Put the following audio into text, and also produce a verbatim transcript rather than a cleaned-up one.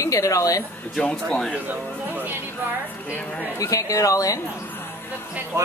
You can get it all in. The Jones Clan. Candy bar. You can't get it all in?